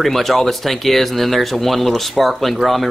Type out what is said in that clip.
Pretty much all this tank is, and then there's a one little sparkling gourami